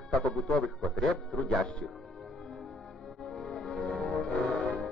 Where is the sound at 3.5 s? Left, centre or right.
Centre.